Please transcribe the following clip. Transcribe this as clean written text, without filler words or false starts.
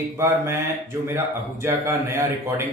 एक बार मैं जो मेरा आहूजा का नया रिकॉर्डिंग।